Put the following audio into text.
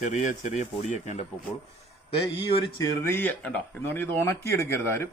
ചെറിയ ചെറിയ പൊടിയൊക്കെ എൻ്റെ പൊക്കോളും. ഈ ഒരു ചെറിയ കേട്ടോ എന്ന് പറഞ്ഞാൽ ഇത് ഉണക്കിയെടുക്കരുത് ആരും.